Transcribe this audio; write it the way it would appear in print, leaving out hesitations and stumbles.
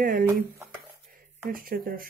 Jeszcze troszkę.